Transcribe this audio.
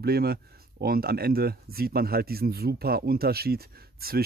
Probleme. Und am Ende sieht man halt diesen super Unterschied zwischen